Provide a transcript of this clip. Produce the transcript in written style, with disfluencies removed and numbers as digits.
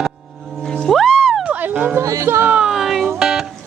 Woo! I love that song.